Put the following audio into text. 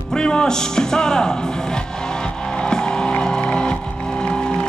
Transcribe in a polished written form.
Primož Kitara.